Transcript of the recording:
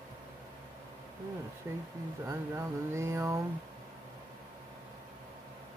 I'm going to shake these under on the nail.